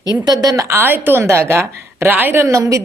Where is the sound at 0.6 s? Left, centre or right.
Right.